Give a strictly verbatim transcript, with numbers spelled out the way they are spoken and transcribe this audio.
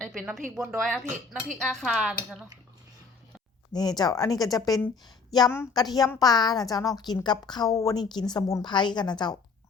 อันนี้เป็นน้ำพริกบนดอยน้ำพริกน้ำพริกอาคานะจ๊ะเนาะ นี่เจ้า อันนี้ก็จะเป็นยำกระเทียมปลานะเจ้าเนาะกินกับข้าววันนี้กินสมุนไพรกันนะเจ้า